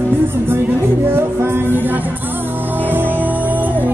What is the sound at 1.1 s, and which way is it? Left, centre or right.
Music, right.